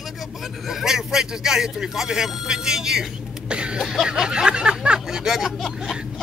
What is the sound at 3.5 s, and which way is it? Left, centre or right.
Cough, right.